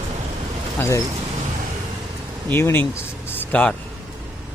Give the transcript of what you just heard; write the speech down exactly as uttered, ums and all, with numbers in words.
அந்த evening star.